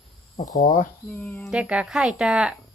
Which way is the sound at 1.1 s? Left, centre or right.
Centre.